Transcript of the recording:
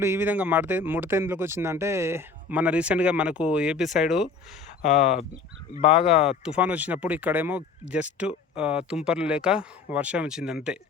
ఈ విధంగా ముడత ఎందుకు వచ్చిందంటే మన రీసెంట్గా మనకు ఏపీ సైడు బాగా తుఫాన్ వచ్చినప్పుడు ఇక్కడేమో జస్ట్ తుంపర్లు లేక వర్షం వచ్చింది అంతే.